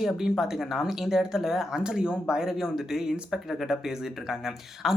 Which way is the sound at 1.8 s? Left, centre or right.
Right.